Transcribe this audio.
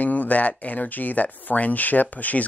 That energy, that friendship. She's